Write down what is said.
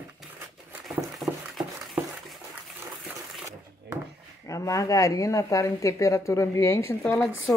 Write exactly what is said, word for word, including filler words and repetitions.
A margarina tá em temperatura ambiente, então ela dissolveu.